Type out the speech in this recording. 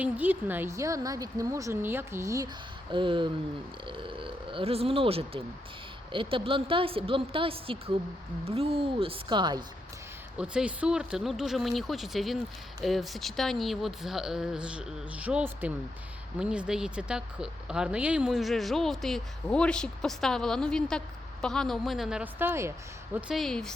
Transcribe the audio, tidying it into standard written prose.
Тендітна, я навіть не можу ніяк її розмножити. Це Бломтастік Blue Sky. Оцей сорт, ну, дуже мені хочеться, він в сочетанні от з жовтим, мені здається, так гарно. Я йому вже жовтий горщик поставила, ну, він так погано в мене наростає. Оце і.